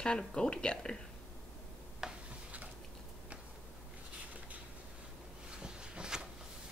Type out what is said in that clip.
Kind of go together.